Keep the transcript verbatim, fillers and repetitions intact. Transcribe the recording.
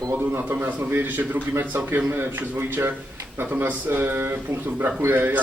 Powodu, natomiast no, wyjedziecie drugi mecz całkiem e, przyzwoicie, natomiast e, punktów brakuje. Jak